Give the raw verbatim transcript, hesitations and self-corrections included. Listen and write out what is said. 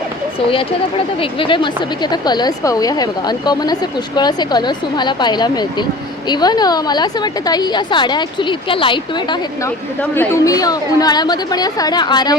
So याच्यात आपण आता वेगवेगळे मस्तपैकी आता कलर्स पाहूया. हे बघा, अनकॉमन असे पुष्कळ असे कलर्स तुम्हाला पाहायला मिळतील. इवन मला असं वाटतं ताई, या साड्या ॲक्च्युली इतक्या लाईट वेट आहेत ना एकदम की तुम्ही अ, उन्हाळ्यामध्ये पण या साड्या आराम.